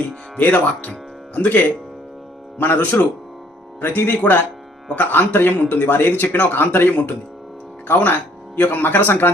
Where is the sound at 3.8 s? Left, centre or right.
Left.